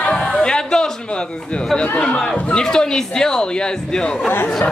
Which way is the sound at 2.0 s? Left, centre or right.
Centre.